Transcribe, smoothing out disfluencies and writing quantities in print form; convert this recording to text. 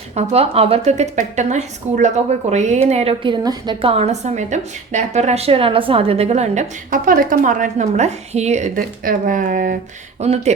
അപ്പോൾ അവർക്കൊക്കെ പെട്ടെന്ന് സ്കൂളിലൊക്കെ പോയി കുറേ നേരമൊക്കെ ഇരുന്ന് ഇതൊക്കെ കാണുന്ന സമയത്ത് ഡയപ്പർ റാഷ് വരാനുള്ള സാധ്യതകളുണ്ട്. അപ്പോൾ അതൊക്കെ മാറാനായിട്ട് നമ്മൾ ഈ ഇത് ഒന്ന്.